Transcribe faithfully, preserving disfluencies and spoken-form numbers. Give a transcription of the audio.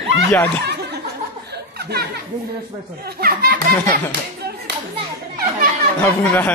Yada. Dangerous person. Abunay.